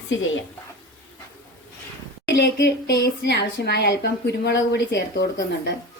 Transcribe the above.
Mix ചെയ്യാം. ഇതിലേക്ക് ടേസ്റ്റിന് ആവശ്യമായ അല്പം കുരുമുളക് പൊടി ചേർത്ത് കൊടുക്കുന്നുണ്ട്.